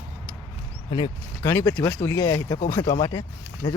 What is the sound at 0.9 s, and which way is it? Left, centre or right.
Speech, centre.